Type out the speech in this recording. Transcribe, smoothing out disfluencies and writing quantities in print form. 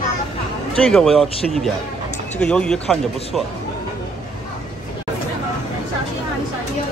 这个我要吃一点，这个鱿鱼看着不错。小心啊，你小心。